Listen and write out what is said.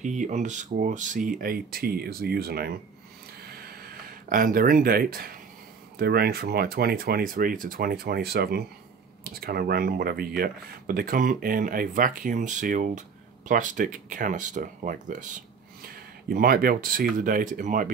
P_CAT is the username. And they're in date. They range from like 2023 to 2027. It's kind of random, whatever you get. But they come in a vacuum sealed plastic canister like this. You might be able to see the date. It might be